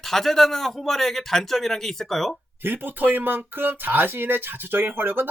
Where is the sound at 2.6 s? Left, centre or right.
Right.